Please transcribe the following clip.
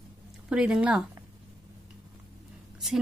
புரியுதுங்களா?